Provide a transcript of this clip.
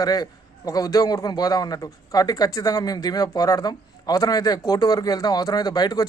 సరే ఒక ఉద్యోగం కొట్టుకుని పోదాం అన్నట్టు. కాబట్టి ఖచ్చితంగా మేము దీని మీద పోరాడదాం. అవసరమైతే కోర్టు వరకు వెళ్తాం, అవసరమైతే బయటకు వచ్చి.